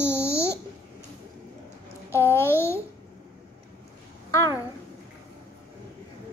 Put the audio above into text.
E A R.